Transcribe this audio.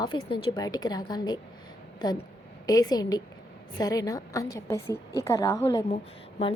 Office నుంచి బయటికి రాగానే దాన్ని వేసేయండి సరేనా అని చెప్పేసి ఇక రాహుల్ ఏమో.